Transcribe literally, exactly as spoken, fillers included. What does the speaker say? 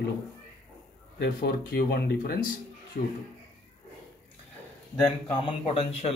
Low. Therefore Q one difference Q two. Then common potential.